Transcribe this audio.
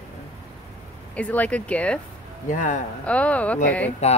Is it like a GIF? Yeah. Oh, okay. Look, like that.